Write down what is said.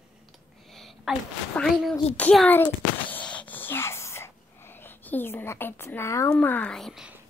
I finally got it. Yes. It's now mine.